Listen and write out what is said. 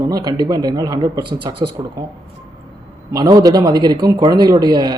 கண்டிப்பாக இன்றைய நாள் 100% சக்ஸஸ் கொடுக்கும். மனோதிடம் அதிகரிக்கும். குழந்தைகளுடைய